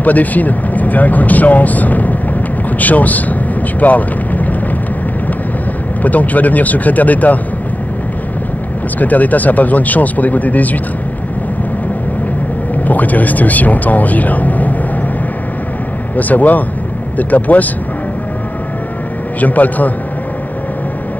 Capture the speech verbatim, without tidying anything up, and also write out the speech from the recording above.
Pas des fines. C'était un coup de chance. Coup de chance, tu parles. Prétends que tu vas devenir secrétaire d'État. Un secrétaire d'État, ça n'a pas besoin de chance pour dégoter des huîtres. Pourquoi t'es resté aussi longtemps en ville? Va savoir, peut-être la poisse. J'aime pas le train.